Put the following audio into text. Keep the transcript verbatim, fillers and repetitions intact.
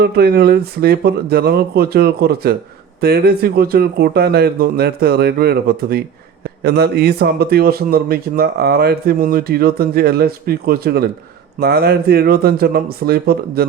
ട്രെയിനുകളിൽ sleeper, general കോച്ചുകൾ കുറച്ച് third A C കോച്ചുകൾ കൂട്ടാനായിരുന്നു നേരത്തെ റെയിൽവേയുടെ പദ്ധതി. എന്നാൽ ഈ സാമ്പത്തിക വർഷം നിർമ്മിക്കുന്ന ആറായിരത്തി മുന്നൂറ്റി ഇരുപത്തഞ്ച് L H B കോച്ചുകളിൽ നാലായിരത്തി എഴുപത്തഞ്ചെണ്ണം സ്ലീപ്പർ.